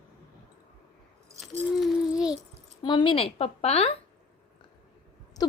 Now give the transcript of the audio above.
Mummy नाही, पप्पा. तू.